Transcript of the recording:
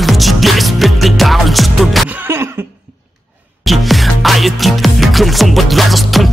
देश बेच्ने ढाल जस्तो आयतित विक्रम सम्वत राजस्थान।